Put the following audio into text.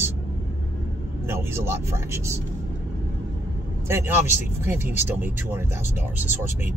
No, he's a lot fractious. And obviously, Crantini still made $200,000. This horse made